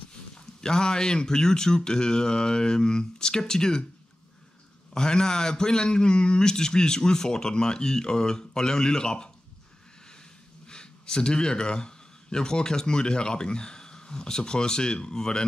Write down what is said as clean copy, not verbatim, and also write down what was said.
Jeg har en på YouTube, der hedder Skeptiket. Og han har på en eller anden mystisk vis udfordret mig i at lave en lille rap. Så det vil jeg gøre. Jeg vil prøve at kaste mig ud i det her rapping. Og så prøve at se, hvordan.